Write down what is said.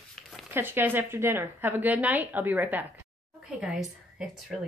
Catch you guys after dinner. Have a good night. I'll be right back. Okay, guys, it's really